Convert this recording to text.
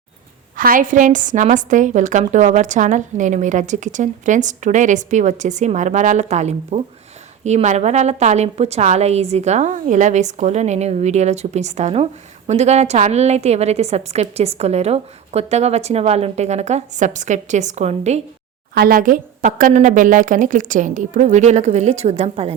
Hi friends, నమస్తే. Welcome to our channel. నేను మీ రజ్జి kitchen. Friends, today recipe వచ్చేసి మరమరాల తాలింపు. ఈ మరమరాల తాలింపు చాలా ఈజీగా ఎలా వేసుకోవాలో నేను ఈ వీడియోలో చూపిస్తాను. ముందుగా నా ఛానల్ని అయితే ఎవరైతే సబ్స్క్రైబ్ చేసుకోలేరో, కొత్తగా వచ్చిన వాళ్ళు ఉంటే కనుక సబ్స్క్రైబ్ చేసుకోండి. అలాగే పక్కనున్న బెల్ ఐకాన్ని క్లిక్ చేయండి. ఇప్పుడు వీడియోలోకి వెళ్ళి చూద్దాం పదండి.